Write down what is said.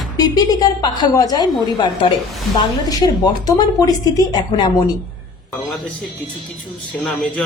পিপীলিকার পাখা গজায় মরিবার তরে। বাংলাদেশের বর্তমান পরিস্থিতি এখন এমনই। বাংলাদেশের কিছু কিছু সেনা মেজর।